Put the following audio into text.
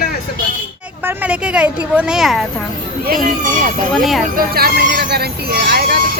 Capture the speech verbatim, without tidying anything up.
एक बार मैं लेके गई थी, वो नहीं आया था. पिंक नहीं आता. वो नहीं आता. तो चार महीने का गारंटी है, आएगा तो.